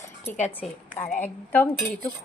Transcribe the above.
ঠিক আছে। আর একদম যেহেতু।